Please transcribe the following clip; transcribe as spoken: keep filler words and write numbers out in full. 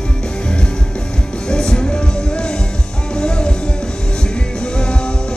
It's a romance, I'm an elephant, she's a love.